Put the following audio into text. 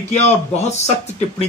किया और बहुत सख्त टिप्पणी।